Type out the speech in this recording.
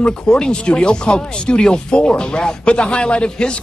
Recording studio called Studio 4. But the highlight of his